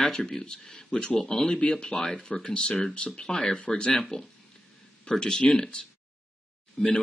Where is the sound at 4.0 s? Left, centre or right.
Centre.